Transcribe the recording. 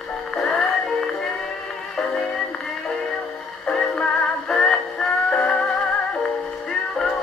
30 days in jail with my back turned to the